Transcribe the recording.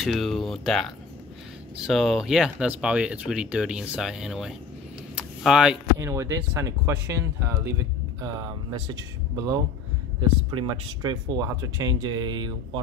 To that. So yeah, that's about it. It's really dirty inside anyway. Alright, anyway, there's any question, leave a message below. This is pretty much straightforward how to change a water.